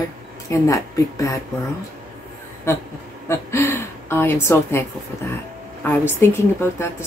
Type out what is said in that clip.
In that big bad world. I am so thankful for that. I was thinking about that this